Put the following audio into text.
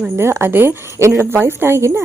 வந்து அது என்னோட வைஃப் தான், என்ன?